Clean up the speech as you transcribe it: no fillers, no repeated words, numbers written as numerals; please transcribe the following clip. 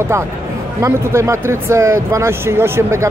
Tak, mamy tutaj matrycę 12,8 MP.